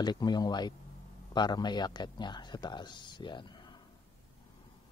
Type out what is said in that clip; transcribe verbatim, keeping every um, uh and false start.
Balik mo yung white para maiakyat niya sa taas. Yan.